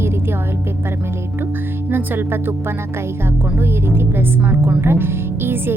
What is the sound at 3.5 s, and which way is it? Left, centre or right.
Speech, right.